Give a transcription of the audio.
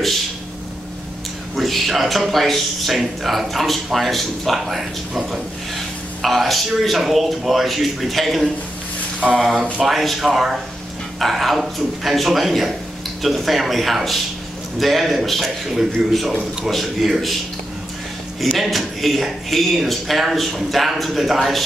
Which took place St. Thomas Aquinas in Flatlands, Brooklyn. A series of altar boys used to be taken by his car out to Pennsylvania to the family house. There they were sexually abused over the course of years. He and his parents went down to the diocese.